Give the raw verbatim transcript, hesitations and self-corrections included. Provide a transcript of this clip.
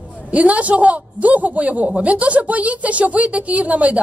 І нашого духу бойового. Він дуже боїться, що вийде Київ на Майдан.